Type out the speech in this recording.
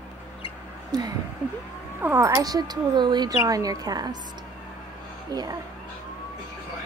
Oh, I should totally draw in your cast. Yeah.